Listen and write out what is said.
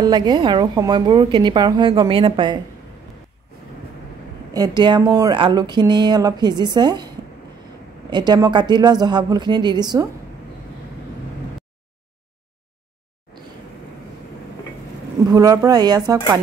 লাগে আৰু সময়বোৰ কেনি পাৰ হয় গমেই নাপায়। এতিয়া মোৰ আলুখিনি অলপ সিজিছে। এতিয়া মই কাটি লোৱা জহা ভোলখিনি দি দিছোঁ। ভোলৰ পৰা এয়া চাওক পানী।